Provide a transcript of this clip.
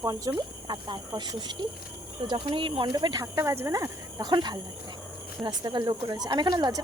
পঞ্চমী আর তারপর ষষ্ঠী। তো যখন এই মণ্ডপে ঢাকটা বাজবে না, তখন ভালো লাগবে। রাস্তায় লোক রয়েছে, আমি এখানে লজ্জা।